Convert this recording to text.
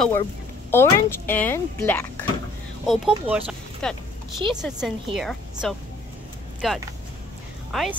We're orange and black. Oh, purple. Got cheeses in here. So, got ice.